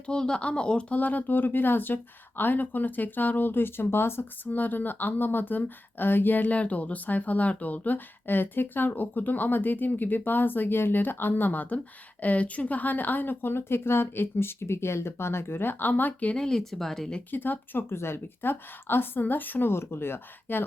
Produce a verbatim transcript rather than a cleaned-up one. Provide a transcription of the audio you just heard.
Oldu ama ortalara doğru birazcık aynı konu tekrar olduğu için bazı kısımlarını anlamadığım yerler de oldu, sayfalar da oldu. Tekrar okudum ama dediğim gibi bazı yerleri anlamadım. Çünkü hani aynı konu tekrar etmiş gibi geldi bana göre ama genel itibariyle kitap çok güzel bir kitap. Aslında şunu vurguluyor. Yani